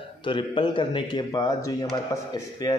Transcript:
तो रिपल करने के बाद जो ये हमारे पास स्फीयर।